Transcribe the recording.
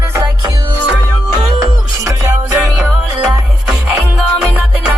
Like you. She tells him your life ain't gonna be nothing like.